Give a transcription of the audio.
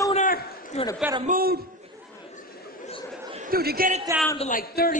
Sooner, you're in a better mood. Dude, you get it down to like 30.